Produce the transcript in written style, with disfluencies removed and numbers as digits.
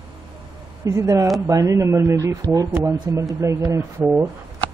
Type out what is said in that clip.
इसी तरह binary number में भी 4 को 1 से मल्टीप्लाई करें 4।